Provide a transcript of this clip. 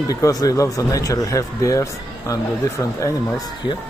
Because we love the nature, we have bears and the different animals here.